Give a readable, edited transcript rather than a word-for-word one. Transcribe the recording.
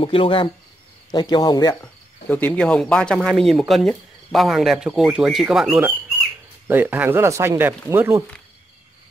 1 kg. Đây kiều hồng đấy ạ. Kiều tím kiều hồng 320.000 một cân nhé. Bao hàng đẹp cho cô chú anh chị các bạn luôn ạ. Đây, hàng rất là xanh đẹp mướt luôn.